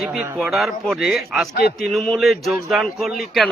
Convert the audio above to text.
BJP করার পরে আজকে তৃণমূলে যোগদান করলি কেন?